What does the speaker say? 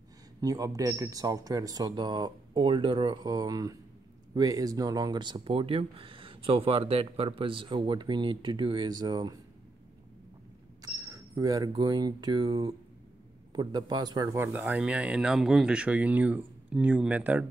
New updated software, so the older way is no longer supportive. So for that purpose, what we need to do is we are going to put the password for the IMEI, and I'm going to show you new method.